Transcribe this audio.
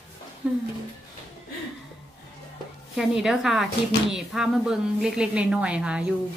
แค่นี้เด้อค่ะ คลิปนี้พามาเบิ่งเล็กๆน้อยๆค่ะ อยู่